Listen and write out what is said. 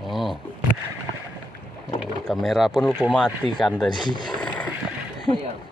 Kamera pun lupa matikan tadi.